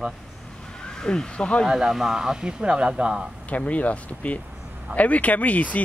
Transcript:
Hey, so how you... Alamak, Altis pun nak belagak. Camry lah, stupid. Every Camry he sees.